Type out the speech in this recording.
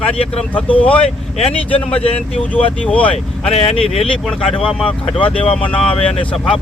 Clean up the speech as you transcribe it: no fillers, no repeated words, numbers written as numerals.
કાર્યક્રમ થતો હોય, એની જન્મ જયંતિ ઉજવાતી હોય અને એની રેલી પણ કાઢવા દેવામાં ન આવે અને સભા.